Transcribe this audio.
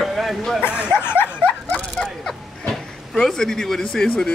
Bro said he didn't want to say something.